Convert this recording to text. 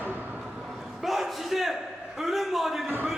Ben size ölüm vaat ediyorum.